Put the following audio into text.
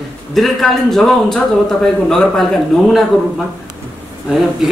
दीर्घकालीन जब हुन्छ जब तपाईँको नगरपालिका नमुनाको रूपमा हैन।